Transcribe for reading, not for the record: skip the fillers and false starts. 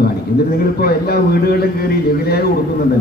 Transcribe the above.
കാണിക്കും. എന്നിട്ട് നിങ്ങളിപ്പോൾ എല്ലാ വീടുകളിലും കയറി ലഘുലേഖ കൊടുക്കുന്നുണ്ടല്ലോ.